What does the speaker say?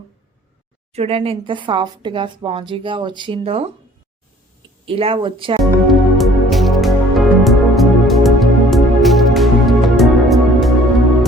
చూడండి ఎంత సాఫ్ట్గా స్పాంజీగా వచ్చిందో. ఇలా వచ్చా.